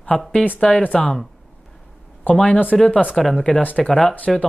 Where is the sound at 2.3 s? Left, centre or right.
Left.